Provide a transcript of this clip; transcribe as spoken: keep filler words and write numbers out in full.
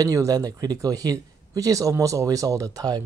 When you land a critical hit, which is almost always all the time.